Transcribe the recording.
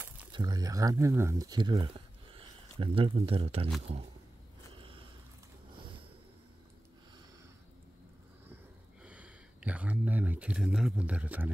제가 야간에는 길을 넓은 데로 다니고, 야간에는 길이 넓은 데로 다니고.